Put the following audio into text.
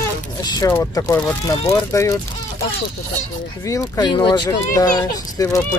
Еще вот такой вот набор дают. А что это такое? Вилка и ножик, да. Счастливого.